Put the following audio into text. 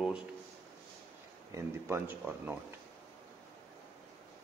Closed in the punch or not.